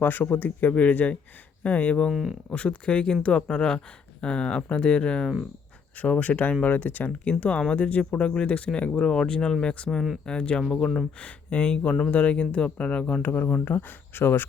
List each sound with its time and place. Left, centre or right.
0.0 s speech: left; by 5.3 s centre
6.0 s speech: left
11.2 s speech: left
13.2 s speech: left